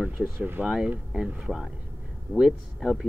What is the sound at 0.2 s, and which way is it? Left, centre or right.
Speech, right.